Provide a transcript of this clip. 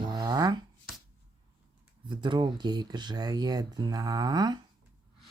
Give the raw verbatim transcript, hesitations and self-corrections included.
W drugiej grze jedna.